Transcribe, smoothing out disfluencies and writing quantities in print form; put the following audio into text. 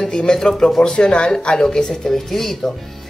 Centímetro proporcional a lo que es este vestidito.